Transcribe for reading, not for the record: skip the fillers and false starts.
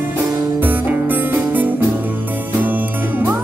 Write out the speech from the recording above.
(no speech)